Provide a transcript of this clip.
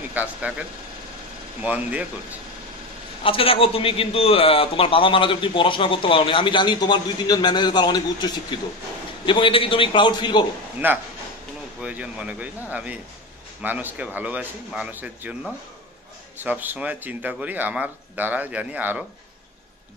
আমি কাজটাকে মন দিয়ে করছি। আজকে দেখো তুমি কিন্তু তোমার বাবা মারা যাওয়ার তুমি পড়াশোনা করতে পারো না। আমি জানি তোমার দুই তিনজন ম্যানেজার তারা অনেক উচ্চ শিক্ষিত, এবং এটা কি তুমি প্রাউড ফিল করো? না, কোনো প্রয়োজন মনে করি না। আমি মানুষকে ভালোবাসি, মানুষের জন্য সব সময় চিন্তা করি, আমার দ্বারা জানি আরও।